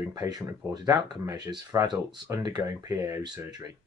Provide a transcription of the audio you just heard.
Patient-reported outcome measures for adults undergoing PAO surgery.